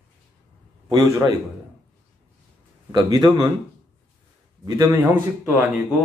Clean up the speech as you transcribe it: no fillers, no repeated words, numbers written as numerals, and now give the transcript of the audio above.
보여주라 이거예요. 그러니까 믿음은 형식도 아니고.